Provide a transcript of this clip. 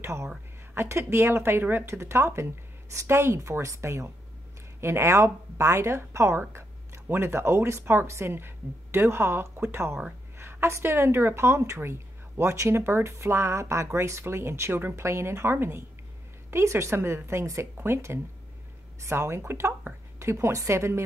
Qatar, I took the elevator up to the top and stayed for a spell. In Al Baida Park, one of the oldest parks in Doha, Qatar, I stood under a palm tree, watching a bird fly by gracefully and children playing in harmony. These are some of the things that Quentin saw in Qatar. 2.7 million.